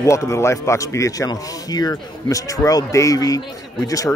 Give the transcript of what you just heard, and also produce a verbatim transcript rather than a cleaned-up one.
Welcome to the Lifebox Media Channel here, Mister Terrell Davy. We just heard.